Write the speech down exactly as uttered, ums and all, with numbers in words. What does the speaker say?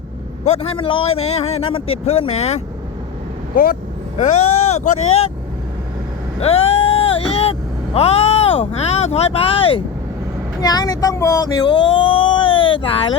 กดให้มันลอยแหมให้นั้นมันติดพื้นแหม กด เออ กดอีก เออ อีกโอ้เอาถอยไป ยังนี่ต้องโบกนี่ โอ้ย ตายเลย